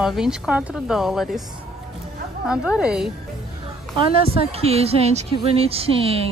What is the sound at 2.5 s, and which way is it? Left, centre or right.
Speech, centre.